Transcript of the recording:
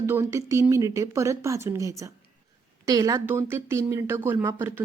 2 ते 3 मिनिटे परत भाजून घ्यायचा. तेलात 2 ते 3 मिनिटं गोलमा परतून.